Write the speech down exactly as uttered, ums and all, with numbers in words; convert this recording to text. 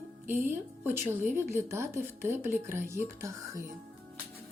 І почали відлітати в теплі краї птахи.